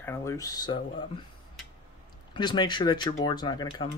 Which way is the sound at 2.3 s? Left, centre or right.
Centre.